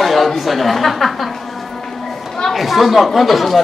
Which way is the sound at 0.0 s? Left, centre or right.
Centre.